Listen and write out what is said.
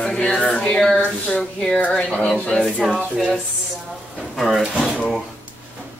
Here, through here, and in this office. All right, so.